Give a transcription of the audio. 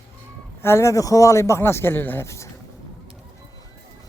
Elime bir kova alayım, bak nasıl geliyorlar hepsi.